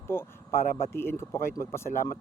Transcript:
Po para batiin ko po kayo at magpasalamat.